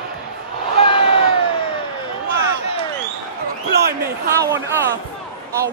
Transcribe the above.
Wow! Blimey, how on earth are